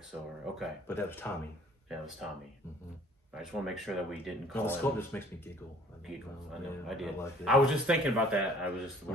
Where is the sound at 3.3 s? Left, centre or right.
Centre.